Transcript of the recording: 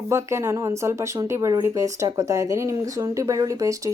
ರುಬ್ಬಕ್ಕೆ ನಾನು ಒಂದು ಸ್ವಲ್ಪ ಶುಂಠಿ ಬೆಳ್ಳುಳ್ಳಿ ಪೇಸ್ಟ್ ಹಾಕೋತಾ ಇದ್ದೀನಿ. ನಿಮ್ಗೆ ಶುಂಠಿ ಬೆಳ್ಳುಳ್ಳಿ ಪೇಸ್ಟ್.